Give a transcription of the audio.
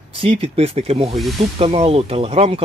Всі підписники мого YouTube каналу, Telegram.